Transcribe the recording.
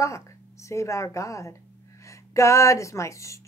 Rock, save our God. God is my